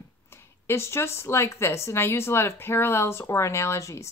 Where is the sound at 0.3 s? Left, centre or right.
Left.